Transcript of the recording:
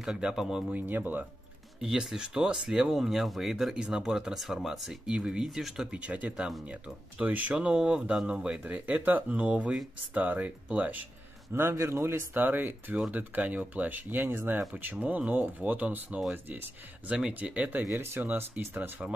Никогда, по-моему, и не было. Если что, слева у меня Вейдер из набора трансформаций, и вы видите, что печати там нету. Что еще нового в данном Вейдере? Это новый старый плащ. Нам вернули старый твердый тканевый плащ. Я не знаю почему, но вот он снова здесь. Заметьте, эта версия у нас из трансформации.